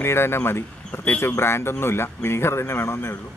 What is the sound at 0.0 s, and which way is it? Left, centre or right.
A man's voice, left.